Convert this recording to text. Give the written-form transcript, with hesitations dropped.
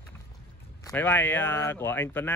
Máy bay của anh Tuấn.